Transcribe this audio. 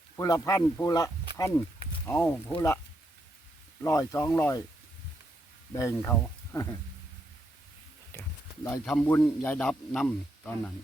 ผู้ละพันผู้ละพันเอาผู้ละ100 200แบ่งเขา ได้ทำบุญยายดับนำตอนนั้น